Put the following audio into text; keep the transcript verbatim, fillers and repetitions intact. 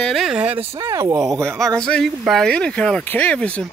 They had a sidewalk. Like I said, you can buy any kind of canvas and